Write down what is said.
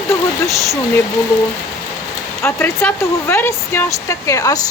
Того дощу не було. А 30 вересня аж таке, аж.